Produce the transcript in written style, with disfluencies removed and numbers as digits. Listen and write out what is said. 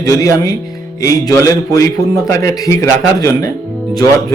যদি আমি এই জলের পরিপূর্ণতাকে ঠিক রাখার জন্যে জল।